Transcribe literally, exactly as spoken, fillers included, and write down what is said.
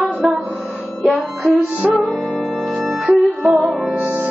の約束も。